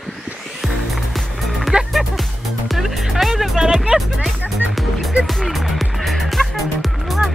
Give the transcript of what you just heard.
Hágase para acá.